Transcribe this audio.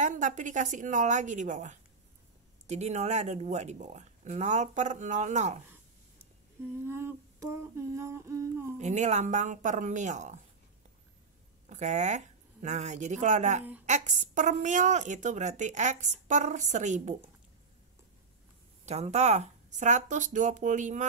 Tapi dikasih 0 lagi di bawah. Jadi nolnya ada 2 di bawah. 0 per 00. 0 per 00. Ini lambang per mil. Oke. Nah, jadi kalau ada X per mil itu berarti X per 1000. Contoh, 125